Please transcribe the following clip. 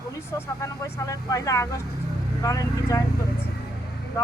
1997 সালের 1 August ডলেনকি join করেছি।